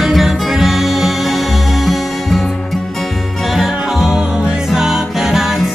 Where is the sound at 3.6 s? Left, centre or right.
Centre.